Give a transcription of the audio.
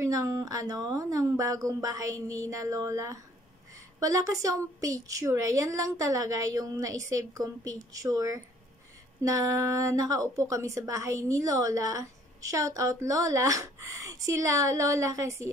Ng bagong bahay ni na Lola. Wala kasi akong picture eh. Yan lang talaga yung naisave kong picture na nakaupo kami sa bahay ni Lola. Shout out Lola. Sila Lola kasi.